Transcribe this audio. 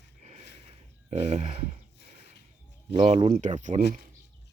รอลุ้นแต่ฝน